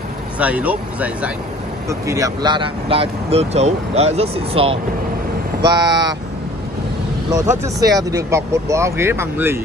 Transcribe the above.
Dày lốp, dày rãnh, cực kỳ đẹp, la đăng đa đơn chấu. Đấy, rất xịn sò. Và nội thất chiếc xe thì được bọc một bộ áo ghế bằng lỉ.